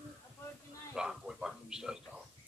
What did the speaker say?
Right, I'm going back upstairs now.